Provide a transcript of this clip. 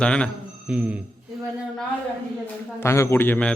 தானே? ம். தங்கக்கூடிய மாதிரி.